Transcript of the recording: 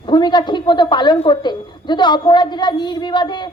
ভূমিকা ঠিক মতো পালন করতেন, যদি অপরাধীরা নির্বিবাদে।